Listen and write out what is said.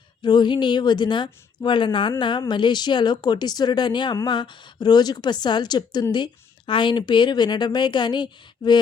రోహిణి వదిన వాళ్ళ నాన్న మలేషియాలో కోటీశ్వరుడు అని అమ్మ రోజుకు 10 సార్లు చెప్తుంది. ఆయన పేరు వినడమే కానీ.